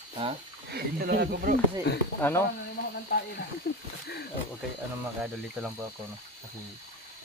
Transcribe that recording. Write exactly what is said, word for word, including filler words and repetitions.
Ha? Dito lang ako bro kasi ano? Okay, ano mga ka-idol, dito lang po ako no. Kasi.